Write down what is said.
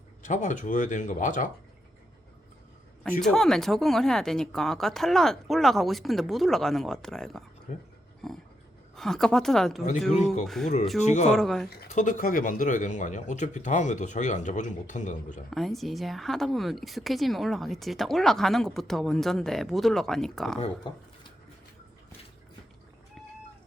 잡아줘야 되는 거 맞아? 아니 처음엔 적응을 해야 되니까. 아까 탈라 올라가고 싶은데 못 올라가는 것 같더라 얘가. 그래? 어. 아까 봤잖아. 쭉 아니 그러니까 그거를 지가 쭉 걸어가. 터득하게 만들어야 되는 거 아니야? 어차피 다음에도 자기가 안 잡아주면 못 한다는 거잖아. 아니지, 이제 하다 보면 익숙해지면 올라가겠지. 일단 올라가는 것부터 먼저인데 못 올라가니까. 한번 해볼까?